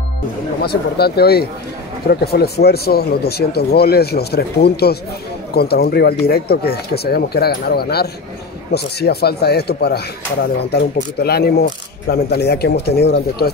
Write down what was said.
Lo más importante hoy creo que fue el esfuerzo, los 200 goles, los 3 puntos contra un rival directo que sabíamos que era ganar o ganar. Nos hacía falta esto para levantar un poquito el ánimo, la mentalidad que hemos tenido durante todo